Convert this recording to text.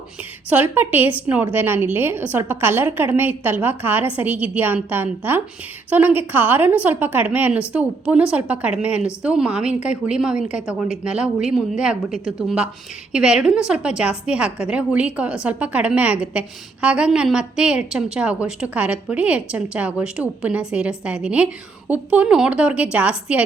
ಸ್ವಲ್ಪ ಟೇಸ್ಟ್ ನೋಡಿದೆ ನಾನಿಲ್ಲಿ. ಸ್ವಲ್ಪ ಕಲರ್ ಕಡಿಮೆ ಇತ್ತಲ್ವ, ಖಾರ ಸರಿಗಿದೆಯಾ ಅಂತ. ಸೊ ನನಗೆ ಖಾರನೂ ಸ್ವಲ್ಪ ಕಡಿಮೆ ಅನ್ನಿಸ್ತು, ಉಪ್ಪು ಸ್ವಲ್ಪ ಕಡಿಮೆ ಅನ್ನಿಸ್ತು. ಮಾವಿನಕಾಯಿ, ಹುಳಿ ಮಾವಿನಕಾಯಿ ತೊಗೊಂಡಿದ್ನಲ್ಲ, ಹುಳಿ ಮುಂದೆ ಆಗಿಬಿಟ್ಟಿತ್ತು ತುಂಬ. ಇವೆರಡೂ ಸ್ವಲ್ಪ ಜಾಸ್ತಿ ಹಾಕಿದ್ರೆ ಹುಳಿ ಸ್ವಲ್ಪ ಕಡಿಮೆ ಆಗುತ್ತೆ. ಹಾಗಾಗಿ ನಾನು ಮತ್ತೆ 2 ಚಮಚ ಆಗುವಷ್ಟು ಖಾರದ ಪುಡಿ, 2 ಚಮಚ ಆಗುವಷ್ಟು ಉಪ್ಪನ್ನು ಸೇರಿಸ್ತಾ ಇದ್ದೀನಿ. ಉಪ್ಪು ನೋಡಿದವ್ರಿಗೆ ಜಾಸ್ತಿ.